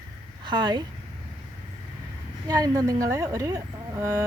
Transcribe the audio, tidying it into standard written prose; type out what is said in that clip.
hi, ഞാനിന്ന് നിങ്ങളെ ഒരു